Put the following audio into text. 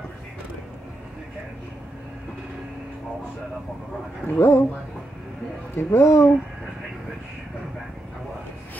Hello. Hello.